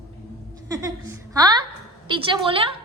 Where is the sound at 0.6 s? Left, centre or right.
Centre.